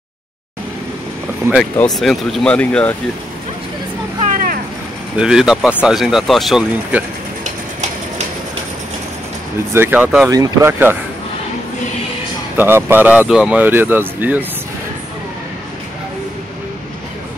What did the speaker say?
Olha como é que tá o centro de Maringá aqui. Onde que eles vão parar? Devido à passagem da tocha olímpica. Vou dizer que ela tá vindo pra cá. Tá parado a maioria das vias.